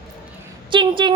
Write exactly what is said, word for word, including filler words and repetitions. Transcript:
จริงๆ